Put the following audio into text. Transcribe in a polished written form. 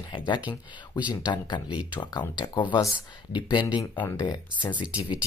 Hijacking, which in turn can lead to account takeovers depending on the sensitivity.